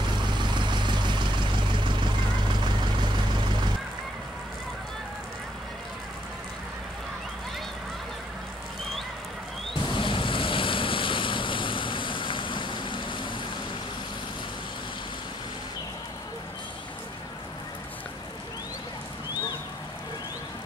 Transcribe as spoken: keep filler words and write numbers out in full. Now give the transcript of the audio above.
(no speech)